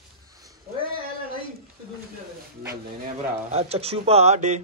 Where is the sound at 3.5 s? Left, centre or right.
Centre.